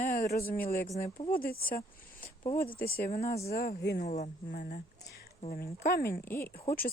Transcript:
Не розуміла, як з нею поводитися, і вона загинула в мене. Лемінь камінь. І хочу.